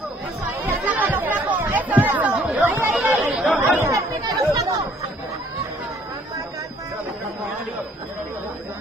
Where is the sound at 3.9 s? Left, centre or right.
Right.